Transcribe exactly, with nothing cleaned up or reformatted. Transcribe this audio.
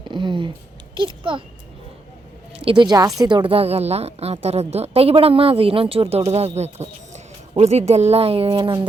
ಹ್ಞೂ ಕಿತ್ಕೋ. ಇದು ಜಾಸ್ತಿ ದೊಡ್ಡದಾಗಲ್ಲ ಆ ಥರದ್ದು. ತೆಗಿಬೇಡಮ್ಮ, ಅದು ಇನ್ನೊಂಚೂರು ದೊಡ್ಡದಾಗಬೇಕು. ಉಳಿದಿದ್ದೆಲ್ಲ ಏನಂದರೆ.